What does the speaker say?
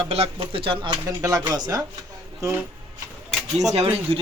Black পরতে চান আসবেন, ব্ল্যাকও আছে। হ্যাঁ, তো জিন্স গ্যাবার্ডিন দুইটা।